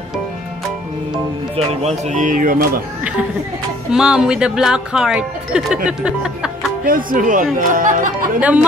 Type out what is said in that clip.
It's only once a year you're a mother. Mom with the black heart. That's the one. The